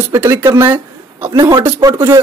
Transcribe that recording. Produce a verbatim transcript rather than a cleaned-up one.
उस पर क्लिक करना है। अपने हॉटस्पॉट को जो है।